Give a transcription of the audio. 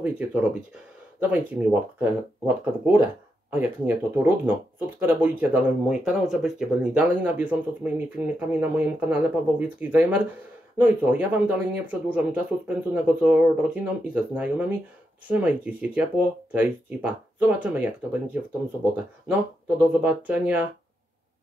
Wiecie, co robić. Dawajcie mi łapkę w górę, a jak nie, to trudno. Subskrybujcie dalej mój kanał, żebyście byli dalej na bieżąco z moimi filmikami na moim kanale Paweł Wiecki Gamer. No i co, ja wam dalej nie przedłużam czasu spędzonego z rodziną i ze znajomymi. Trzymajcie się ciepło, cześć i pa. Zobaczymy, jak to będzie w tą sobotę. No, to do zobaczenia.